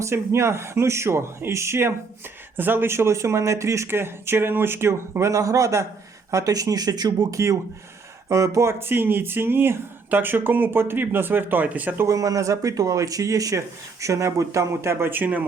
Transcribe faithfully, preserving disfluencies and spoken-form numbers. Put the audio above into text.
Всім дня. Ну що, іще залишилось у мене трішки череночків винограда, а точніше чубуків, е, по акційній ціні. Так що кому потрібно, звертайтеся. То ви мене запитували, чи є ще що-небудь там у тебе, чи нема.